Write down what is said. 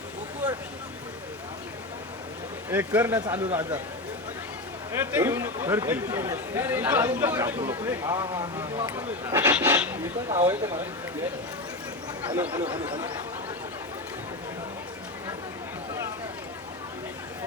ए कर ना चालू राजा. कर की.